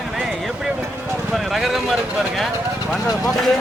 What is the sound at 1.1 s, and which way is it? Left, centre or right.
Speech, centre.